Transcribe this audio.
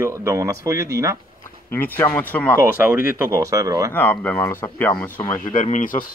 Io do una sfogliatina. Iniziamo insomma. Cosa? Ho ridetto cosa, però, eh. No, vabbè, ma lo sappiamo, insomma, i termini sono.